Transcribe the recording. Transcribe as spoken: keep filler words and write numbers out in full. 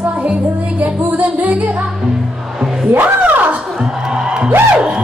For helhed igen uden lykke. Ja! Woo!